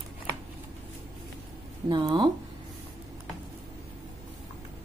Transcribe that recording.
Now